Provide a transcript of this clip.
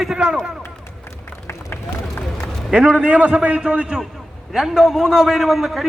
ാണോ? എന്നോട് നിയമസഭയിൽ ചോദിച്ചു, രണ്ടോ മൂന്നോ പേര് വന്ന്.